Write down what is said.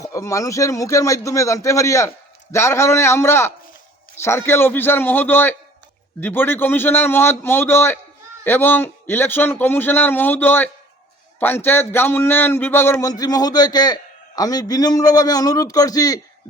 মানুষের মুখের মাধ্যমে জানতে পারি। আর যার কারণে আমরা সার্কেল অফিসার মহোদয়, ডেপুটি কমিশনার মহোদয় এবং ইলেকশন কমিশনার মহোদয়, পঞ্চায়েত গ্রাম উন্নয়ন বিভাগের মন্ত্রী মহোদয়কে আমি বিনম্রভাবে অনুরোধ করছি।